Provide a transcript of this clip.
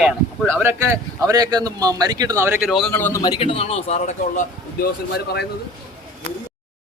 അപ്പോൾ അവരെയൊക്കെ ഒന്ന് മരിക്കട്ടെന്ന്, അവരൊക്കെ രോഗങ്ങൾ വന്ന് മരിക്കട്ടെന്നാണോ സാറടക്കമുള്ള ഉദ്യോഗസ്ഥന്മാർ പറയുന്നത്?